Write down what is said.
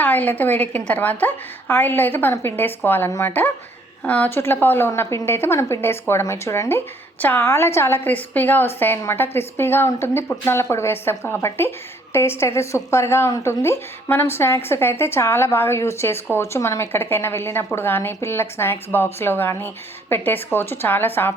Oil అయితే వేడెక్కిన తర్వాత ఆయిల్లో అయితే మనం పిండేసుకోవాలన్నమాట. చుట్ల పావులో ఉన్న పిండి అయితే మనం పిండేసుకోవడమే. చూడండి, చాలా చాలా క్రిస్పీగా వస్తాయి అన్నమాట. క్రిస్పీగా ఉంటుంది, పుట్నాల పొడి వేస్తాం కాబట్టి టేస్ట్ అయితే సూపర్గా ఉంటుంది. మనం స్నాక్స్కి అయితే చాలా బాగా యూజ్ చేసుకోవచ్చు. మనం ఎక్కడికైనా వెళ్ళినప్పుడు కానీ పిల్లలకు స్నాక్స్ బాక్స్లో కానీ పెట్టేసుకోవచ్చు. చాలా సాఫ్ట్.